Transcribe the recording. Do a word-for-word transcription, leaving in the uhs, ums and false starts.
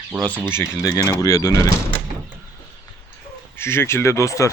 Burası bu şekilde, gene buraya dönerim. Şu şekilde dostlar.